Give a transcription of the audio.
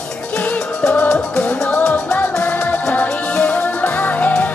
きっとこのまま開演前。